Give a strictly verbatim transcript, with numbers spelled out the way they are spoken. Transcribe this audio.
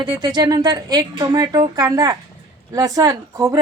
त्याच्यानंतर एक टोमॅटो, कांदा, लसण, खोबरं.